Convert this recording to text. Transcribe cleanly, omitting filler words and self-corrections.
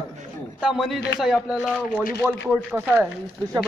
आता मनीष देसाई आपल्याला volleyball court कसा आहे दृश्य.